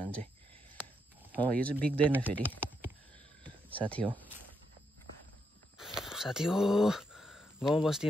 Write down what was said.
चाहिँ हो, यो चाहिँ बिक्दैन फेरि साथी हो। साथी हो, गाउँ बस्ती।